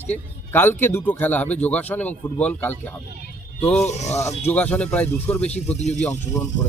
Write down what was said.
কালকে দুটো খেলা হবে, যোগাসন এবং ফুটবল কালকে হবে। তো যোগাসনে প্রায় 200-র বেশি প্রতিযোগী অংশগ্রহণ করে।